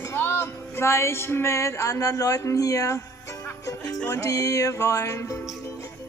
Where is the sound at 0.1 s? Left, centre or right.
Left.